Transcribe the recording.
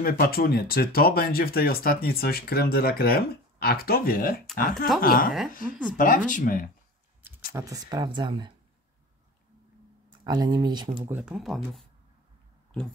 Paczunie, czy to będzie w tej ostatniej coś creme de la creme? A kto wie? A kto wie? Sprawdźmy. A to sprawdzamy. Ale nie mieliśmy w ogóle pomponów. No.